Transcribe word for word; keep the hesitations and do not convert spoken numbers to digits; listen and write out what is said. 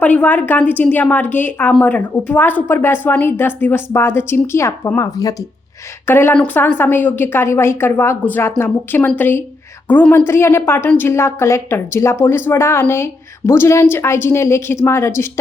પરિવાર ગાંધી ચિંધ્યા માર્ગે આમરણ ઉપવાસ ઉપર બેસવાની દસ દિવસ બાદ ચીમકી આપવામાં આવી હતી. કરેલા નુકસાન સામે યોગ્ય કાર્યવાહી કરવા ગુજરાતના મુખ્યમંત્રી, ગૃહમંત્રી અને પાટણ જિલ્લા કલેક્ટર, જિલ્લા પોલીસ વડા અને ભુજ રેન્જ આઈજીને લેખિતમાં રજિસ્ટર.